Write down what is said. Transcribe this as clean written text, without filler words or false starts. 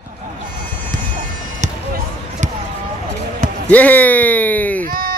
Yay!